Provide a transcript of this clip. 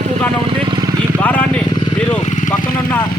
ఎక్కువగానే ఉంది. ఈ భారాన్ని మీరు పక్కనున్న